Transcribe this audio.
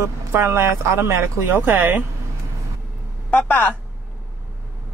Finalize automatically. Okay. Papa.